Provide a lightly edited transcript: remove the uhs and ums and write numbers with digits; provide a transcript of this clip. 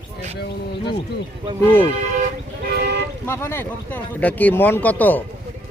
2। এটা কি মন কত?